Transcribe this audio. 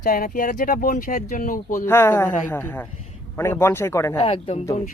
China পেয়ারা যেটা বনসাইয়ের জন্য উপযুক্ত ভ্যারাইটি। হ্যাঁ, অনেকে বনসাই করেন। হ্যাঁ, একদম।